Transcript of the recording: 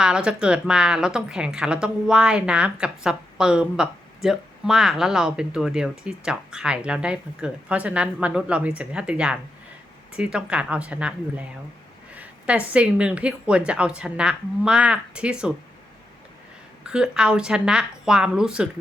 เราจะเกิดมาเราต้องแข่งขันเราต้องว่ายน้ำกับสเปิร์มแบบเยอะมากแล้วเราเป็นตัวเดียวที่เจาะไข่เราได้มาเกิด เพราะฉะนั้นมนุษย์เรามีสัญชาตญาณ ที่ต้องการเอาชนะอยู่แล้ว แต่สิ่งหนึ่งที่ควรจะเอาชนะมากที่สุด คือเอาชนะความรู้สึก